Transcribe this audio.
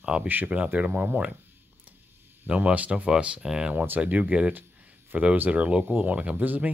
I'll be shipping out there tomorrow morning. No muss, no fuss. And once I do get it, for those that are local and want to come visit me,